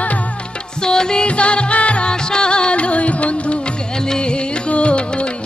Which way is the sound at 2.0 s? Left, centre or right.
Left.